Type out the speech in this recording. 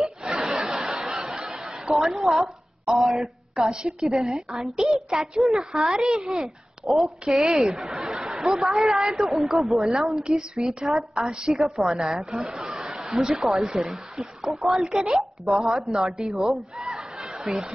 कौन हो आप और काशिफ किधर हैं? आंटी, चाचू नहा रहे हैं। ओके, वो बाहर आए तो उनको बोलना उनकी स्वीट हार्ट आशी का फोन आया था, मुझे कॉल करें। किसको कॉल करें? बहुत नॉटी हो स्वीट।